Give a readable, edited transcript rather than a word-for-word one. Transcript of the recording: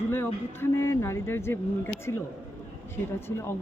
জুলাই অভ্যুত্থানে নারীদের যে ভূমিকা ছিল সেটা ছিল।